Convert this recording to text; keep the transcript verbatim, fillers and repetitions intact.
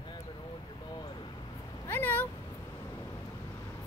Have it on your body. I know.